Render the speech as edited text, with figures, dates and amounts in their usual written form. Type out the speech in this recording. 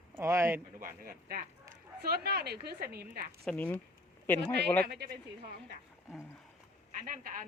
อ๋อไอ้ อนุบาลด้วยกัน จ้ะโซนนอกนี่คือสนิมจ้ะ สนิมเป็นหอยคนละ โซนในน่ะมันจะเป็นสีทองจ้ะ อ่า อันนั้นกับอัน